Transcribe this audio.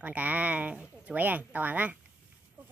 Con cá chuối này to quá.